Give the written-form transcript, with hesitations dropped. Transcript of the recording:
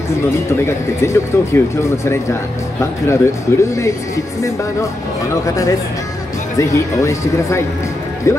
君のミットめがけて全力投球。今日のチャレンジャー、ファンクラブブルーメイツキッズメンバーのこの方です。ぜひ応援してください。では。